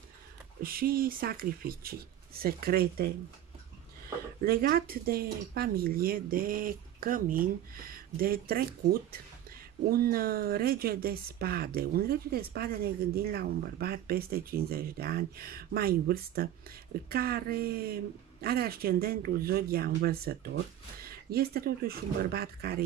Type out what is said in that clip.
Și sacrificii secrete. Legat de familie, de cămin, de trecut, un rege de spade. Un rege de spade, ne gândim la un bărbat peste 50 de ani, mai în vârstă, care are ascendentul zodia în Vărsător. Este totuși un bărbat care